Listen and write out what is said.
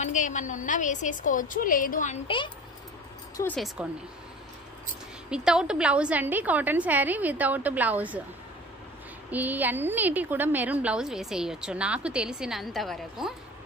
ఏమన్నా ఉన్నా వేసేసుకోవచ్చు, లేదు అంటే చూసేసుకోండి. వితౌట్ బ్లౌజ్ అండి, cotton sari without blouse. ఈ అన్నిటి కూడా మెరూన్ బ్లౌజ్ వేసేయచ్చు నాకు తెలిసినంత వరకు.